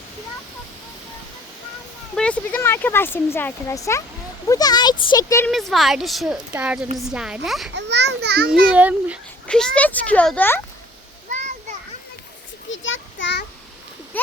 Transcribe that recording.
Burası bizim arka bahçemiz arkadaşlar. Burada ay çiçeklerimiz vardı şu gördüğünüz yerde. Vardı ama. Kışta çıkıyordu. Vardı ama çıkacak da.